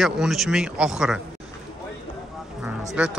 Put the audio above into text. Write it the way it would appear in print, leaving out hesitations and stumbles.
13 ming oxiri. Sizlar.